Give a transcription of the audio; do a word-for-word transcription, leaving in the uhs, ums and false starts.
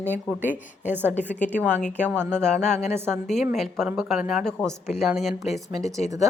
കൂട്ടി സർട്ടിഫിക്കറ്റ് വാങ്ങിക്കാൻ വന്നതാണ്. അങ്ങനെ സന്ധ്യയും മേൽപ്പറമ്പ് കളനാട് ഹോസ്പിറ്റലിലാണ് ഞാൻ പ്ലേസ്മെൻറ്റ് ചെയ്തത്.